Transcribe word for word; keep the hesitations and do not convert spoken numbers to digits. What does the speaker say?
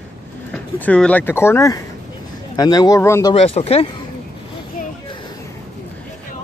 To like the corner, and then we'll run the rest, okay? Okay.